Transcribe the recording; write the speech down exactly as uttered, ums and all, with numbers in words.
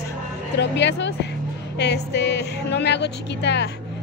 Tropiezos, este, no me hago chiquita.